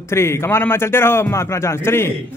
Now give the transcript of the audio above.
3, कमान अम्मा, चलते रहो अम्मा, अपना चांस। 3।